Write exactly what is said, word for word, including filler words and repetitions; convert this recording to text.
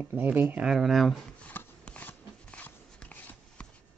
Maybe. I don't know.